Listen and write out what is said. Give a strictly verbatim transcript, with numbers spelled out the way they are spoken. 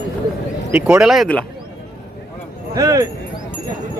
ఈ కోడెలా ఎద్దులా?